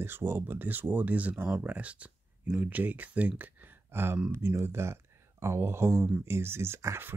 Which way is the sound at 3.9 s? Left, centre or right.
Right.